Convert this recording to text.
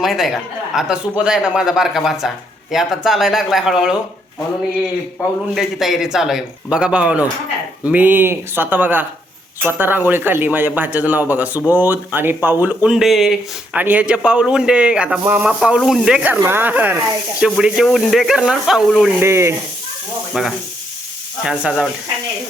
माहित आहे का, आता सुबोध आहे ना माझा बारका भाचा, ते आता चालायला लागलाय हळूहळू, म्हणून हे पाऊल उंड्याची तयारी चालू आहे. बघा भावानो, मी स्वतः बघा, स्वतः रांगोळी काढली. माझ्या भाच्याचं नाव बघा, सुबोध आणि पाऊल उंडे. आणि ह्याचे पाऊल उंडे. आता मामा पाऊल उंडे करणार, शिबडीचे उंडे करणार, पाऊल उंडे. बघा, छान सजावट.